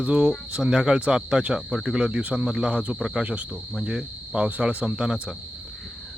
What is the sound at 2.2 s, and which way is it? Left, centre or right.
Cricket, right.